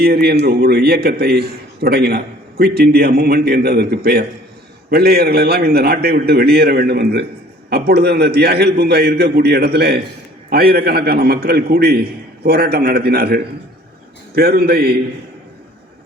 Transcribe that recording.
வெளியேறு என்ற ஒரு இயக்கத்தை தொடங்கினார். Quit India movement என்று அதற்கு பெயர். வெள்ளையர்கள் எல்லாம் இந்த நாட்டை விட்டு வெளியேற வேண்டும் என்று. அப்பொழுது அந்த தியாகிகள் பூங்கா இருக்கக்கூடிய இடத்துல ஆயிரக்கணக்கான மக்கள் கூடி போராட்டம் நடத்தினார்கள். பேருந்தை